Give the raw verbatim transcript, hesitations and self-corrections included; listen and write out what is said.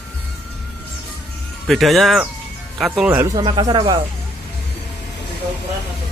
Bedanya katul halus sama kasar apa?